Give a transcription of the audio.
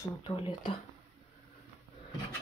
Туалета.